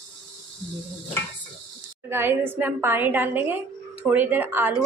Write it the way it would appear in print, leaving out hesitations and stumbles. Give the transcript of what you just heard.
Guys इसमें हम पानी डाल देंगे। थोड़ी देर आलू।